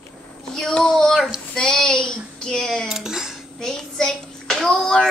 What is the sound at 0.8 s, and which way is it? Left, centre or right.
Child singing, centre.